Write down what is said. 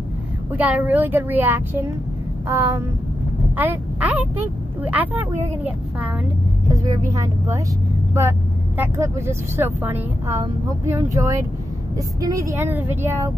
We got a really good reaction. I thought we were gonna get found because we were behind a bush, but that clip was just so funny. Hope you enjoyed. This is gonna be the end of the video.